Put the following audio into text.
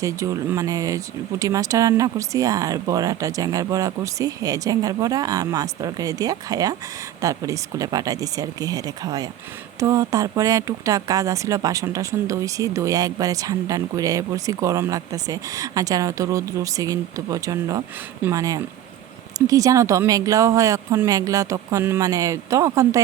Joule মানে পুঁটি মাছটা রান্না করছি আর বড়াটা জ্যাঙ্গার বড়া করছি। হ্যাঁ, জ্যাঙ্গার বড়া আর মাছ তরকারি দিয়ে খায়া তারপরে স্কুলে পাঠাই দিছি আর কি, হেরে খাওয়ায়া। তো তারপরে টুকটাক কাজ আসছিল, বাসন টাসন দইছি, দইয়া একবারে ছান টান করে পড়ছি, গরম লাগতেছে। আর জানো তো রোদ উঠছে কিন্তু প্রচণ্ড, মানে কি জানো তো মেঘলাও হয় এখন, মেঘলা তখন মানে তখন তো।